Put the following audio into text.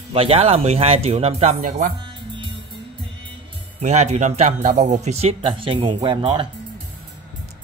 Và giá là 12 triệu 500 nha các bác. 12 triệu 500 đã bao gồm phí ship. Đây, dây nguồn của em nó đây.